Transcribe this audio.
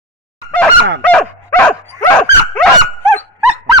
Come.